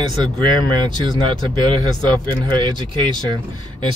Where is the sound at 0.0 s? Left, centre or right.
Centre.